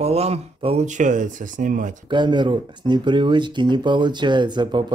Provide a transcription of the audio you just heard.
Пополам получается снимать. Камеру с непривычки не получается.